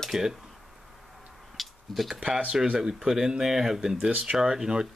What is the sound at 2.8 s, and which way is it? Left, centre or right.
Speech, centre.